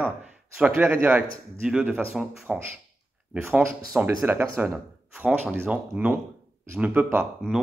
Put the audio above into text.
Sois clair et direct, dis-le de façon franche. Mais franche sans blesser la personne. Franche en disant non, je ne peux pas, non.